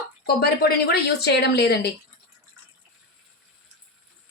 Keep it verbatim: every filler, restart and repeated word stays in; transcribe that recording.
కొబ్బరి పొడిని కూడా యూజ్ చేయడం లేదండి.